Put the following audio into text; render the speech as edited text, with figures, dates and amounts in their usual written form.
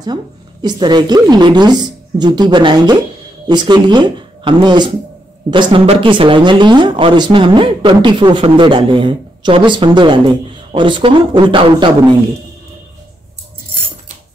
हम इस तरह की लेडीज जूती बनाएंगे। इसके लिए हमने इस 10 नंबर की सिलाइयां ली हैं और इसमें हमने 24 फंदे डाले हैं, 24 फंदे डाले हैं और इसको हम उल्टा उल्टा बुनेंगे।